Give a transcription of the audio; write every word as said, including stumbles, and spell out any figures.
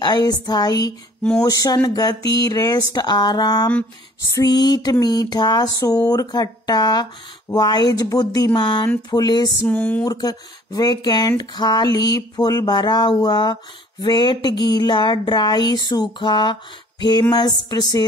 अस्थाई, मोशन गति, रेस्ट आराम, स्वीट मीठा, सोर खट्टा, वाइज बुद्धिमान, फुलिश मूर्ख, वेकेंट खाली, फुल भरा हुआ, वेट गीला, ड्राई सूखा, फेमस प्रसिद्ध।